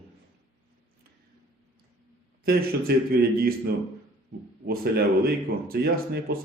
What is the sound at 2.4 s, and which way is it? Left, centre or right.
Speech, right.